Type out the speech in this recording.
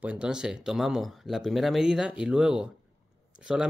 Pues entonces tomamos la primera medida y luego solamente.